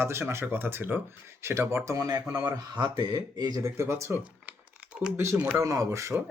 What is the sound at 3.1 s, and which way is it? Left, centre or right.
Speech, right.